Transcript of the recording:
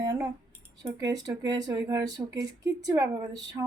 জানো, শোকেস টোকেস, ওই ঘরের শোকেস কিচ্ছু ব্যবহার করতে।